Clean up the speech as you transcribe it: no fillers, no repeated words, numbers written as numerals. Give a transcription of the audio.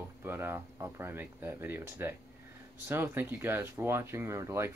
But I'll probably make that video today. So thank you guys for watching. Remember to like,